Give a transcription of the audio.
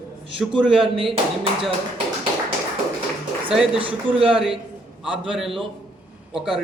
షుకూర్ గారిని నియమించారు. సయ్యద్ షుకూర్ గారి ఆధ్వర్యంలో ఒక